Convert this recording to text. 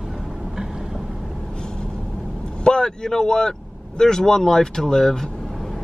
But you know what? There's one life to live.